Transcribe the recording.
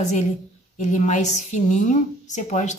Fazer ele mais fininho, você pode.